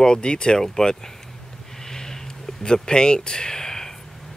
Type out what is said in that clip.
Well detailed, but the paint.